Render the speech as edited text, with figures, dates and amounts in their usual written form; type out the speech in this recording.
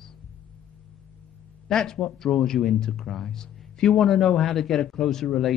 That's what draws you into Christ. If you want to know how to get a closer relationship